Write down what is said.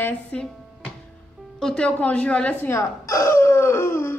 O teu cônjuge olha assim, ó.